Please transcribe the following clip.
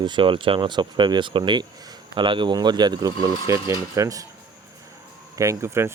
చూసే వాళ్ళ channel subscribe చేసుకోండి. అలాగే ఒంగోలు జాతి గ్రూపులలో షేర్ చేయండి friends. Thank you friends.